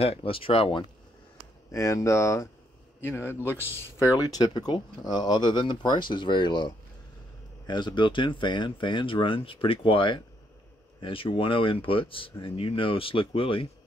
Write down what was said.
Heck, let's try one. And, you know, it looks fairly typical, other than the price is very low. Has a built-in fan. Fan's running. It's pretty quiet. Has your 1.0 inputs, and you know Slick Willie.